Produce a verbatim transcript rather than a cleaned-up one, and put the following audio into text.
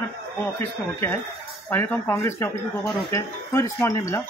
वो ऑफिस में होके आए, पहले तो हम कांग्रेस के ऑफिस में दो बार होके आए, कोई रिस्पॉन्स नहीं मिला।